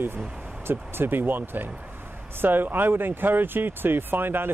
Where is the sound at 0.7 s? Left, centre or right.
Right.